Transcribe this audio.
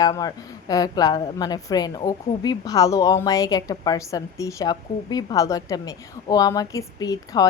আমার মানে ফ্রেন্ড, ও খুবই ভালো অমায়িক একটা পার্সন। তিশা খুবই ভালো একটা মেয়ে। ও আমাকে স্প্রিট খাওয়া।